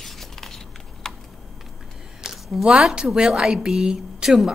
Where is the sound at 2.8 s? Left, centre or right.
Centre.